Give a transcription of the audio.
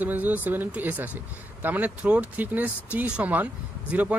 707 into S আসে। তার মানে থ্রোট থিকনেস টি সমান 0.